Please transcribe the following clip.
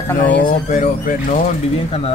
No, pero no, viví en Canadá.